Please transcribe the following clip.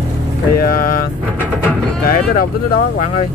Thì kệ tới đâu tính tới đó các bạn ơi.